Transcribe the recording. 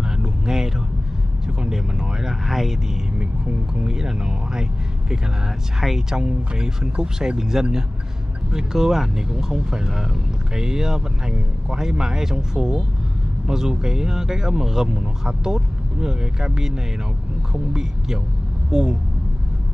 Là đủ nghe thôi, chứ còn để mà nói là hay thì mình không nghĩ là nó hay, kể cả là hay trong cái phân khúc xe bình dân nhá. Về cơ bản thì cũng không phải là một cái vận hành quá hay mái ở trong phố, mặc dù cái cách âm ở gầm của nó khá tốt, cũng như là cái cabin này nó cũng không bị kiểu ù.